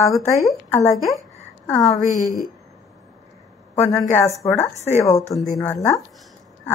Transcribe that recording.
ఆగుతాయి. అలాగే అవి కొంచెం గ్యాస్ కూడా సేవ్ అవుతుంది దీనివల్ల.